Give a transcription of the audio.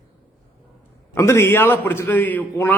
എന്നിട്ട് ഇയാളെ പിടിച്ചിട്ട് ഈ